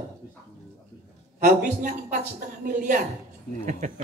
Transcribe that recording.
Habisnya 4,5 miliar.